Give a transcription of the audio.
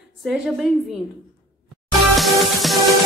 Seja bem-vindo!